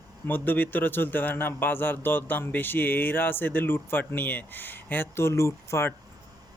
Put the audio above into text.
মধ্যবিত্তরা চলতে পারে না, বাজার দরদাম বেশি, এরা আছে এদের লুটপাট নিয়ে, এত লুটপাট।